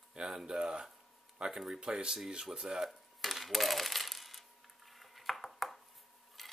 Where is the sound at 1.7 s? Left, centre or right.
Right.